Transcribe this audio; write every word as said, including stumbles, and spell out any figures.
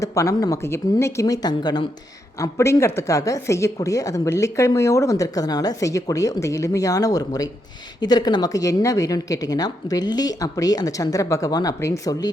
பணம் நமக்கு என்றைக்குமே தங்கணும் அப்படிங்கிறதுக்காக செய்யக்கூடிய, அது வெள்ளிக்கிழமையோடு வந்திருக்கிறதுனால செய்யக்கூடிய இந்த எளிமையான ஒரு முறை. இதற்கு நமக்கு என்ன வேணும்னு கேட்டிங்கன்னா, வெள்ளி அப்படி அந்த சந்திர பகவான் அப்படின்னு சொல்லி.